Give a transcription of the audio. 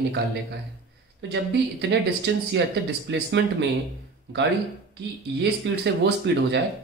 निकालने का है। तो जब भी इतने डिस्टेंस या इतने डिस्प्लेसमेंट में गाड़ी की ये स्पीड से वो स्पीड हो जाए।